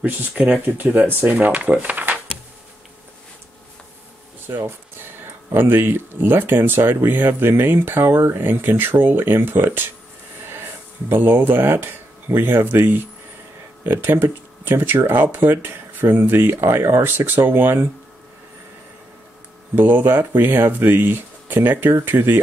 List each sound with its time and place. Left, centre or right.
0.3 s speech: centre
4.5 s speech: right
11.1 s speech: right
19.7 s speech: right